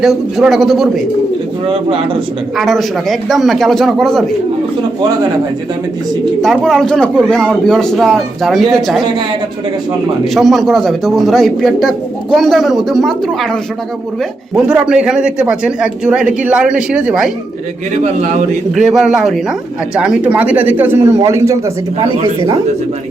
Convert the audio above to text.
এটা জোড়াটা কত পড়বে? এটা জোড়ার উপর 1800 টাকা। 1800 টাকা একদম নাকি আলোচনা করা যাবে? আলোচনা করা যায় না ভাই, যেটা আমি দিছি কি। তারপর আলোচনা করবেন আমার ভিউয়ার্সরা যারা নিতে চায়। 100 টাকা, 100 টাকা সম্মান। সম্মান করা যাবে। তো বন্ধুরা, এই পেয়ারটা কম দামের মধ্যে মাত্র 1800 টাকা পড়বে। বন্ধুরা, আপনি এখানে দেখতে পাচ্ছেন এক জোড়া, এটা কি লাহোরি সিরাজি ভাই? এটা গেরেবার লাহোরি। গ্রেবার লাহোরি না? আচ্ছা, আমি একটু মাদিটা দেখতে পাচ্ছি, মনে মলিং চলতেছে, একটু পানি খাইছে না? পানি।